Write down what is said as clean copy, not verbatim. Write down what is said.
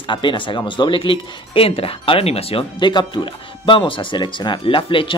Apenas hagamos doble clic, entra a la animación de captura. Vamos a seleccionar la flecha.